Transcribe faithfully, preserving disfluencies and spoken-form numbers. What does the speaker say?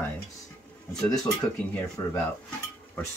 And so this will cook in here for about, or